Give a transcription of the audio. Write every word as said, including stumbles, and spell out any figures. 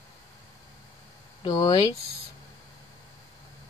Dois.